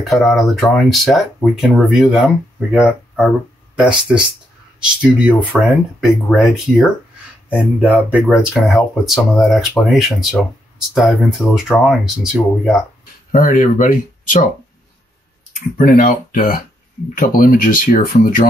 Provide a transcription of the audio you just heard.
Cut out of the drawing set. We can review them. We got our bestest studio friend, Big Red, here, and Big Red's going to help with some of that explanation. So let's dive into those drawings and see what we got. All right, everybody. So I'm printing out a couple images here from the drawing.